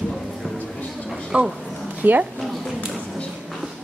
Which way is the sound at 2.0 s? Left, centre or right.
Right.